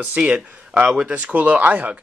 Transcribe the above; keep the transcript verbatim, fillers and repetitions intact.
See it uh, with this cool little iHug.